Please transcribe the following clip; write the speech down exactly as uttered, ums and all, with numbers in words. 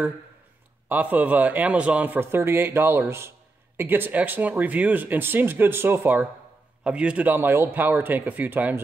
Off of uh, Amazon for thirty-eight dollars. It gets excellent reviews and seems good so far. I've used it on my old power tank a few times.